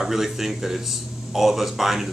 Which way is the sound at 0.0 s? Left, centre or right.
Centre.